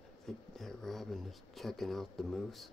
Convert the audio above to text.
I think that robin is checking out the moose.